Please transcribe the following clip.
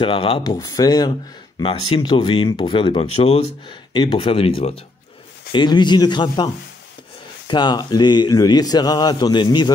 Hara pour faire Maasim Tovim, pour faire des bonnes choses et pour faire des mitzvot. Et il lui dit, ne crains pas, car le Yetzer Hara, ton ennemi, va